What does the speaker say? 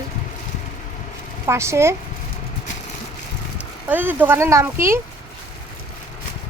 পাশে। ওই দোকানের নাম কি?